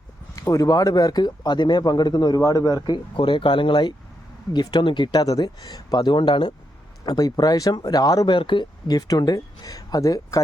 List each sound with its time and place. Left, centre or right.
0.3 s speech: left
2.4 s speech: left
4.5 s speech: left
5.2 s speech: left
7.0 s speech: left
8.3 s speech: left
9.0 s speech: left